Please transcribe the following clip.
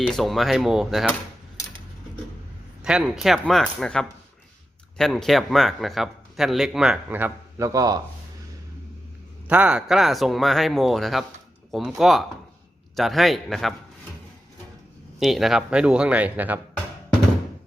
ส่งมาให้โมนะครับ แท่นแคบมากนะครับ แท่นแคบมากนะครับ แท่นเล็กมากนะครับ แล้วก็ ถ้ากล้าส่งมาให้โมนะครับ ผมก็จัดให้นะครับ นี่นะครับให้ดูข้างในนะครับ